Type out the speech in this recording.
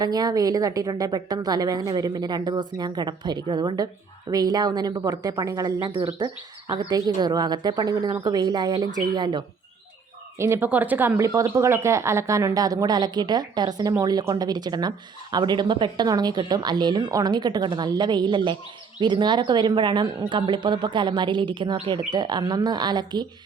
ഇറങ്ങിയാൽ വെയിൽ തട്ടിയിട്ടുണ്ടെങ്കിൽ പെട്ടെന്ന് തലവേദന വരും. പിന്നെ 2 ദിവസം ഞാൻ കിടപ്പായിരിക്കും. അതുകൊണ്ട് വെയിലാവുന്നതിന് മുമ്പ് പുറത്തെ പണികളെല്ലാം തീർത്ത് അകത്തേക്ക് കയറും. അകത്തെ പണി പിന്നെ നമുക്ക് വെയിലായാലും ചെയ്യാമല്ലോ. ഇനിയിപ്പോൾ കുറച്ച് കമ്പിളി പുതപ്പുകളൊക്കെ അലക്കാനുണ്ട്. അതും കൂടെ അലക്കിയിട്ട് ടെറസിന്റെ മുകളിൽ കൊണ്ട് വിരിച്ചിടണം. അവിടെ ഇടുമ്പോൾ പെട്ടെന്ന് ഉണങ്ങി കിട്ടും. അല്ലേലും ഉണങ്ങി കിട്ടും കേട്ടോ, നല്ല വെയിലല്ലേ. വിരുന്നുകാരൊക്കെ വരുമ്പോഴാണ് കമ്പിളി പുതപ്പൊക്കെ അലമാരിയിൽ ഇരിക്കുന്നതൊക്കെ എടുത്ത് അന്നന്ന് അലക്കി.